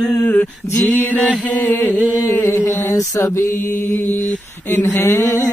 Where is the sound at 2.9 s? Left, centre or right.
Left.